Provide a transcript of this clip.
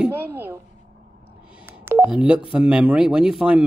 Menu. And look for memory. When you find